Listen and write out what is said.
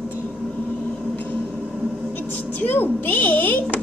It's too big.